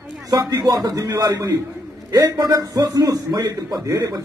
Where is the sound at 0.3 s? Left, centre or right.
Right.